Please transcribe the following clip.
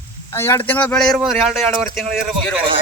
2 ತಿಂಗಳ ಬೆಳೆ ಇರ್ಬೋದು, 2-2.5 ತಿಂಗಳು ಇರ್ಬೋದು.